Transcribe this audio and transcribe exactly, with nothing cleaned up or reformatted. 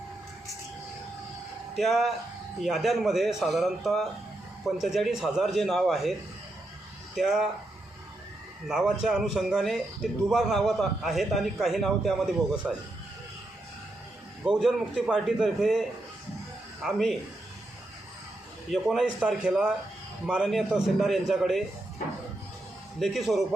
त्या याद्यांमध्ये साधारणतः पंचेचाळीस हजार जे नाव आहेत, त्या नावाच्या अनुषंगाने ते दुबार नावात आहेत आणि काही नाव त्यामध्ये बोगस आहे. बहुजन मुक्ती पार्टीतर्फे आम्ही एकोणावीस तारखेला माननीय तहसीलदार यांच्याकडे लेखी स्वरूपात.